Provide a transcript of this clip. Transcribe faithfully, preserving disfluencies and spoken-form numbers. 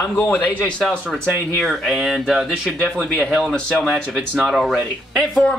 I'm going with A J Styles to retain here, and uh, this should definitely be a Hell in a Cell match if it's not already. And for our